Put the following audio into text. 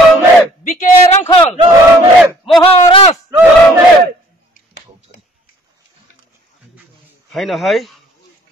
Long live! BK Rangkhol. Long live! Maharaj. Long live! Haino hai.